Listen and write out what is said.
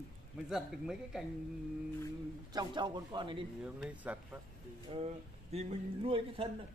Mình giật được mấy cái cành trong trau con này đi. Lấy giặt phát. Thì mình nuôi cái thân.